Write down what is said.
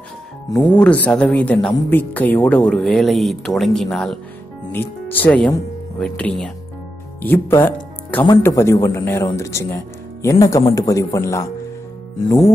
100% நம்பிக்கையோட ஒரு வேலையை தொடங்கினால் நிச்சயம் வெற்றிங்க. இப்ப கமெண்ட் பதிவு பண்ற நேரம் வந்துருச்சுங்க. என்ன கமெண்ட் பதிவு பண்ணலாம்?